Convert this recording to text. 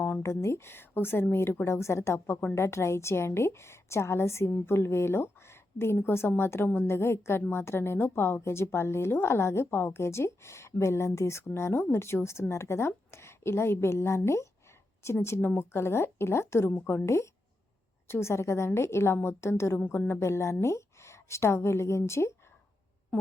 బాగుంటుంది. ఒకసారి మీరు కూడా ఒకసారి తప్పకుండా ట్రై చేయండి, చాలా సింపుల్ వేలో. దీనికోసం మాత్రం ముందుగా ఇక్కడ మాత్రం నేను పావు కేజీ పల్లీలు అలాగే పావు కేజీ బెల్లం తీసుకున్నాను. మీరు చూస్తున్నారు కదా, ఇలా ఈ బెల్లాన్ని చిన్న చిన్న ముక్కలుగా ఇలా తురుముకోండి. చూసారు కదండి, ఇలా మొత్తం తురుముకున్న బెల్లాన్ని స్టవ్ వెలిగించి.